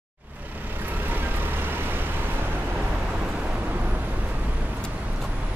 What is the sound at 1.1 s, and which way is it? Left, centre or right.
Vehicle, right.